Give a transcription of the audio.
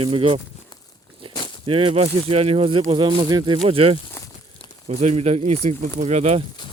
Go. Nie wiem właśnie, czy ja nie chodzę po zamarzniętej wodzie, bo coś mi tak instynkt podpowiada.